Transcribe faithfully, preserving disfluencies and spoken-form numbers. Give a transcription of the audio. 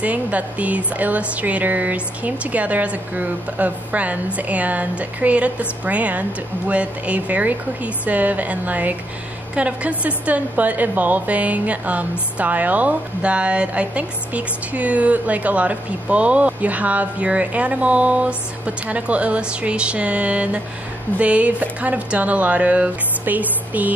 That these illustrators came together as a group of friends and created this brand with a very cohesive and like kind of consistent but evolving um, style that I think speaks to like a lot of people. You have your animals, botanical illustration. They've kind of done a lot of space themed.